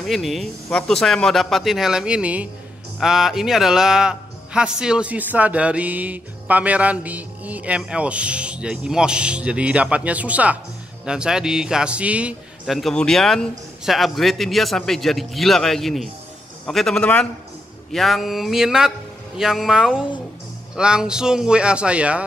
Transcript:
Ini waktu saya mau dapatin helm ini adalah hasil sisa dari pameran di IMOS, jadi IMOS, jadi dapatnya susah dan saya dikasih dan kemudian saya upgradein dia sampai jadi gila kayak gini. Oke teman-teman, yang minat, yang mau langsung WA saya.